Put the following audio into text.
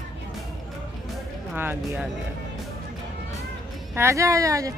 आ गया आ गया, आजा आजा आजा।